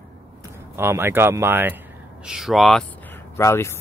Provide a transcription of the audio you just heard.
I got my Schroth Rally